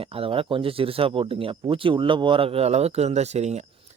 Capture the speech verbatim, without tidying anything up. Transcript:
அதை விட கொஞ்சம் சிறுசாக போட்டுங்க. பூச்சி உள்ளே போகிற அளவுக்கு இருந்தால் சரிங்க.